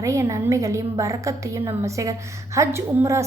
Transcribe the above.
நிறைய நன்மைகளையும் பரக்கத்தையும் நம்ம ஹஜ் உம்ரா.